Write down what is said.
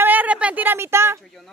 Voy a arrepentir a mitad.